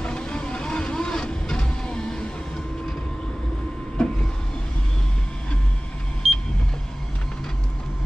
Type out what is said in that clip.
(no speech)